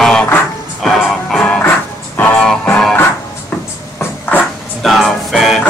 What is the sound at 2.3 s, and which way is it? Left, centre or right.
Music, centre.